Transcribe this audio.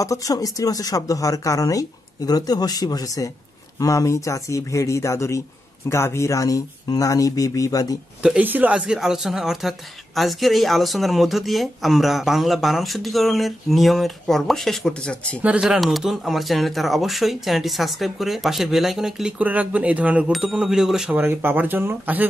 অতৎসম স্ত্রীবাচক শব্দ হওয়ার কারণেই এগুলোতে হস্যি বসেছে। মামি, চাচি, ভেড়ি, দাদরি, গাভী, রানী, নানি, বিবি, বাদী। তো এই ছিল আজকের আলোচনা। অর্থাৎ আজকের এই আলোচনার মধ্য দিয়ে আমরা বাংলা বানান শুদ্ধিকরণের নিয়মের পর্ব শেষ করতে চাচ্ছি। আপনারা যারা নতুন আমার চ্যানেলে, তারা অবশ্যই চ্যানেলটি সাবস্ক্রাইব করে পাশের বেল আইকনে ক্লিক করে রাখবেন এই ধরনের গুরুত্বপূর্ণ ভিডিওগুলো সবার আগে পাওয়ার জন্য। আশা